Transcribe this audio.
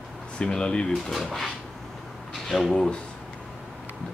Similarly with the elbows.